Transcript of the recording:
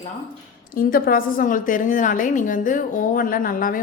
இந்த ப்ராசஸ் உங்களுக்கு தெரிஞ்சதுனாலே நீங்கள் வந்து ஓவனில் நல்லாவே